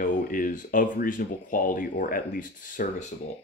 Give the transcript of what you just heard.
Is of reasonable quality or at least serviceable.